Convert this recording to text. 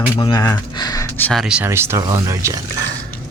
Ang mga sari-sari store owner dyan.